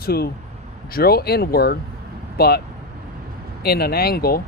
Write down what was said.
To drill inward, but in an angle.